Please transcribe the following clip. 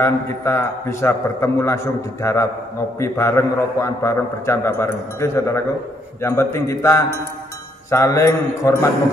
Kita bisa bertemu langsung di darat, ngopi bareng, rokokan bareng, bercanda bareng. Oke saudaraku, yang penting kita saling hormat.